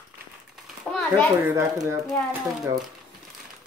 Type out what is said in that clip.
Come on, Careful, you're knocking that Yeah, I know. thing down.